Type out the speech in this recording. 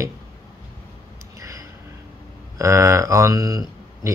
On the